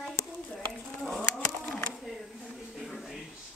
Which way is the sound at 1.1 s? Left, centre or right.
Centre.